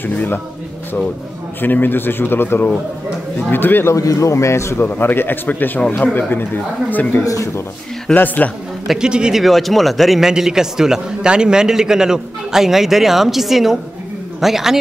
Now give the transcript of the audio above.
ཞུ་ནི་ཨིན་ལགས། སོ་ཞུ་ནི་མིན་འདུག་ཟེར་ཞུཝ་ད་ལུ་ད་རུང་མི་བཏུབ་པས་སླབ་ཀྱི་བློ་མེད་ཞུ་དོ་ལགས། ང་ར་གི་ཨེགསི་པེག་ཊེ་ཤཱན་ལྷགཔ་སྦེ་འབད་ནི་འདི་སེམས་དགའ་ཡི་ཟེར་ཞུ་དོ་ལགས། ལགས་ལགས། ད་ཀི་ཊི་གི་འདི་འབད་བ་ཅིན་སྨོ་ལགས། ད་རིས་མེན་ཌ་ལི་ཀ་ཟེར་འདུག་ལགས། ད་ཨ་ནི་མེན་ཌ་ལི་ཀ་ནང་ལུ་ཨའི་ང་གིས་ད་རིས་ཨ་ནེམ་ཅིག་གསན་ནུག། ང་གིས་ཨ་ནི་